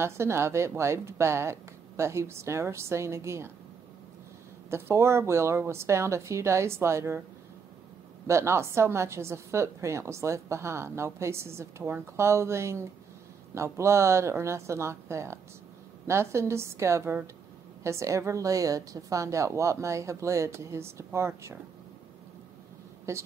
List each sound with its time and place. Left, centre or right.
0.0 s a woman's voice: right
4.6 s a woman's voice: right
8.3 s a woman's voice: right
23.1 s a woman's voice: right